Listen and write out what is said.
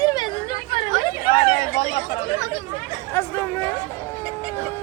Hayır hayır, vallahi paralı. Az.